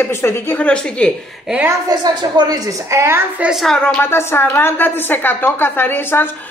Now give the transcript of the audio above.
Πιστωτική χρεωστική. Εάν θες να ξεχωρίζεις, εάν θες αρώματα, 40% καθαρή εσάνς.